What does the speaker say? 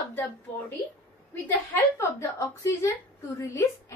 Of the body with the help of the oxygen to release.